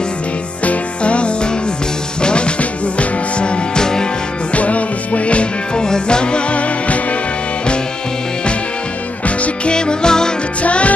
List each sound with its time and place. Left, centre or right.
0.7 s music: left
4.6 s music: left
5.8 s music: left
9.7 s music: left
10.6 s music: left